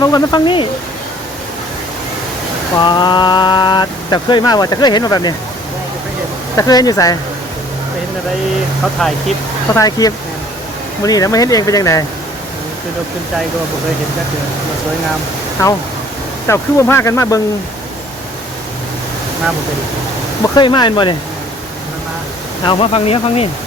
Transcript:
มาก่อนมาฟังนี่ ปาดแต่เคยมาว่าแต่เคยเห็นมาแบบนี้ แต่เคยเห็นอยู่ไส เห็นอะไรเขาถ่ายคลิป เขาถ่ายคลิป มื้อนี้นะมาเห็นเองเป็นจังได ตื่นอกตื่นใจก็บ่เคยเห็นจักเทื่อมันสวยงาม เอา เจ้าคือว่าพากันมาเบิ่ง มาบ่เป็น บ่เคยมาเห็นบ่เนี่ย มา เอามาฟังนี้มาฟังนี้